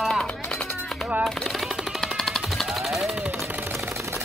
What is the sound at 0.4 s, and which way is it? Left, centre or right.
Music, left.